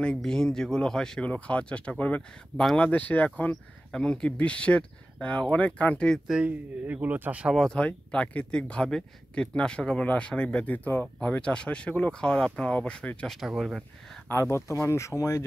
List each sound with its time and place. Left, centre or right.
0.2 s speech: centre
3.9 s speech: centre
6.2 s speech: centre
6.9 s speech: right
7.5 s speech: centre
13.6 s speech: centre
14.3 s speech: left